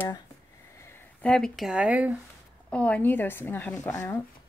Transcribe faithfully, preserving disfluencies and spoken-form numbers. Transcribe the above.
There we go. Oh, I knew there was something I hadn't got out.